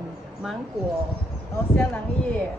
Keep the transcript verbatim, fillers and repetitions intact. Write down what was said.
芒果，然后香榔叶。